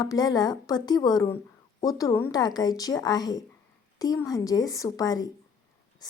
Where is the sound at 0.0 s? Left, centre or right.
Centre.